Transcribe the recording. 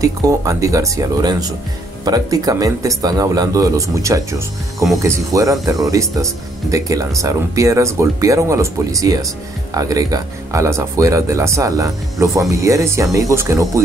Andy García Lorenzo. Prácticamente están hablando de los muchachos como que si fueran terroristas, de que lanzaron piedras, golpearon a los policías. Agrega, a las afueras de la sala, los familiares y amigos que no pudieron.